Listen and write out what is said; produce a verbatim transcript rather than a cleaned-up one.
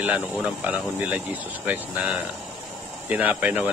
Nila nung unang panahon nila Jesus Christ na tinapay na.